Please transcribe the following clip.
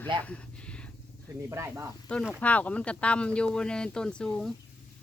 แล้ว ขึ้นนี่บ่ได้บ่ ต้นมะพร้าวก็มันก็ต่ำอยู่บนต้นสูง